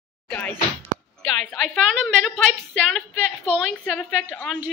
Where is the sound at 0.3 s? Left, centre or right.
Centre.